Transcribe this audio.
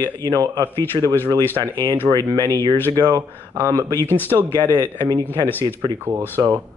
You know, a feature that was released on Android many years ago, but you can still get it. I mean, you can kind of see it's pretty cool. So.